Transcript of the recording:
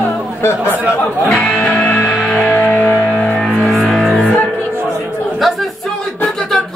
La session rythmique est.